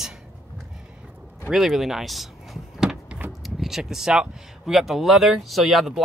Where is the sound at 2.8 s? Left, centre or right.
Centre.